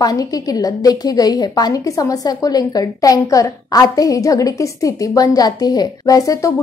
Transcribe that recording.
पानी की किल्लत देखी गई है। पानी की समस्या को लेकर टैंकर आते ही झगड़े की स्थिति बन जाती है। वैसे तो।